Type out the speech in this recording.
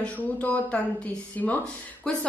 Piaciuto tantissimo. Questo.